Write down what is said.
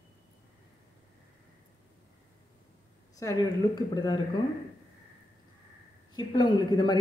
சாரியோட லுக் இப்படி தான் இருக்கும். ஹிப்பில் உங்களுக்கு இது மாதிரி.